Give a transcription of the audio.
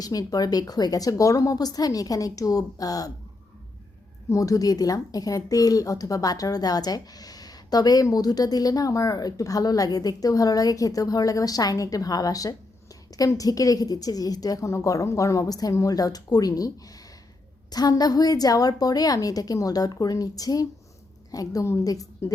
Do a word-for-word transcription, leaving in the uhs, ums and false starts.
Minute পরে bake হয়ে গেছে। গরম অবস্থায় আমি এখানে একটু মধু দিয়ে দিলাম। এখানে তেল অথবা বাটারও দেওয়া যায়, তবে মধুটা দিলে না আমার একটু ভালো লাগে, দেখতেও ভালো লাগে, খেতেও ভালো লাগে, বা শাইনি একটা ভাব আসে। এটাকে আমি ঢেকে রেখে দিচ্ছি, যেহেতু এখনও গরম গরম অবস্থায় আমি মোল্ড আউট করিনি। ঠান্ডা হয়ে যাওয়ার পরে আমি এটাকে মোল্ড আউট করে নিচ্ছি। একদম।